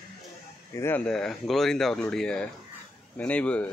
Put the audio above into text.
இது அந்த குளோரிந்தா அவர்களுடைய நினைவு.